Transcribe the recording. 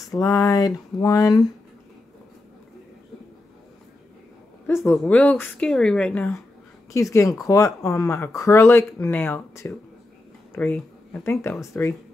Slide one. This look real scary right now. Keeps getting caught on my acrylic nail. 2, 3. I think that was 3.